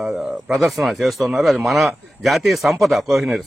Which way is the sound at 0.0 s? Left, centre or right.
Centre.